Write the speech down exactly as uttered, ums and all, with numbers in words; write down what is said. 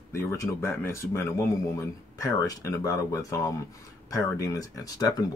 The original Batman, Superman, and Wonder Woman perished in a battle with um, Parademons and Steppenwolf.